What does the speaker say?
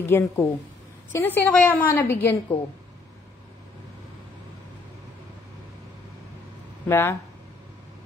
Nabigyan ko? Sino-sino kaya mga nabigyan ko? Ba?